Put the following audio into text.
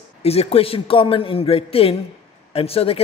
is a question common in grade 10, and so they can